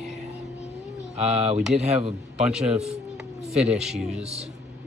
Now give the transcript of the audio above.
We did have a bunch of fit issues.